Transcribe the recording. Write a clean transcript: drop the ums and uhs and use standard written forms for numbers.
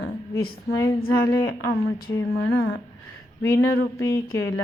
विस्मयित झाले आमुचे मन. वीणरूपी केला.